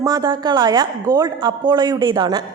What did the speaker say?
നിർമ്മാതാക്കളായ gold അപ്പോളോയുടേതാണ്.